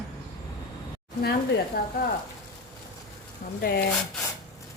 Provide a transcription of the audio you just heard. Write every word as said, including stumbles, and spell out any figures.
น้ำเดือดเราก็ หอมแดง